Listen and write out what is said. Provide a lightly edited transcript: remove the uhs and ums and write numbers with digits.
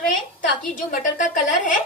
रहे हैं ताकि जो मटर का कलर है।